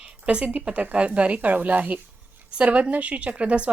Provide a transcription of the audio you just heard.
प्रसिद्धी पत्रकाद्वारे कळवलं आहे. सर्वज्ञ श्री चक्रधर.